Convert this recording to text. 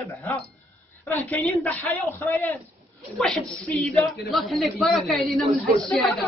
تبعها، راه كاينين ضحايا اخريات. واحد السيدة الله يخليك، بركة علينا من هذا الشيء هذا.